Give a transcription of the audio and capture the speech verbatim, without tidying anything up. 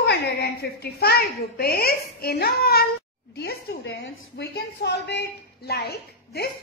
hundred fifty-five rupees in all. Dear students, we can solve it like this.